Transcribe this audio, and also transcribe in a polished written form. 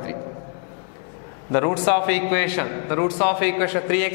3. The roots of equation 3x.